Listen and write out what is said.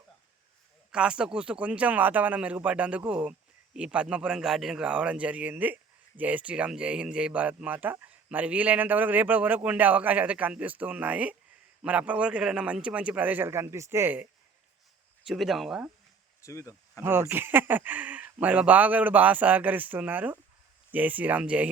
కాస్త కూస్త కొంచెం వాతావరణం మెరుగుపడ్డందుకు ఈ పద్మపురం గార్డెన్కి రావడం జరిగింది. జై శ్రీరామ్, జై హింద్, జై భారత్ మాత. మరి వీలైనంత వరకు రేపటి వరకు ఉండే అవకాశాలు అయితే కనిపిస్తూ ఉన్నాయి. మరి అప్పటి వరకు ఎక్కడైనా మంచి మంచి ప్రదేశాలు కనిపిస్తే చూపిద్దామా? చూపిద్దాం. ఓకే. మరి మా బావగారు కూడా బాగా సహకరిస్తున్నారు. జై శ్రీరామ్, జై హింద్.